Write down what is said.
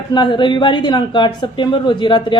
घटना रविवारी दिनांक 8 सप्टेंबर रोजी रात्री.